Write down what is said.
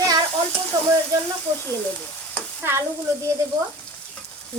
আর অল্প সময়ের জন্য কষিয়ে নেব। আলুগুলো দিয়ে দেব।